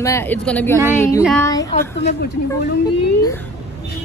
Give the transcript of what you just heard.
मैं it's gonna be on YouTube. नहीं, अब तो मैं कुछ नहीं बोलूंगी।